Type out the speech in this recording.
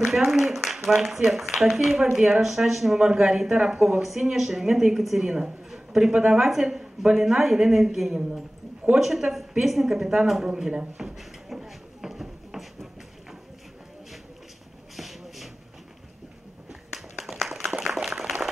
Фортепианный квартет Стафеева Вера, Шачнева Маргарита, Рабкова Ксения, Шеремета Екатерина. Преподаватель Балина Елена Евгеньевна. Кочетов, песня капитана Врунгеля.